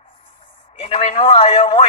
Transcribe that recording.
Inumin mo, ayaw mo.